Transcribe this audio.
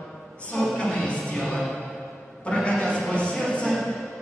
Сотканный из тела. Проходя сквозь сердце,